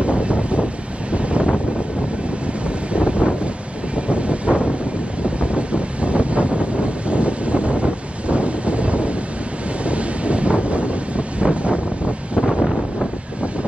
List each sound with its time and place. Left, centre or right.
0.0 s a sound: right
1.1 s wind noise: right
2.9 s wind noise: right